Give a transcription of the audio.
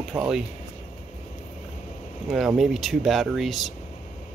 Probably, well, maybe two batteries.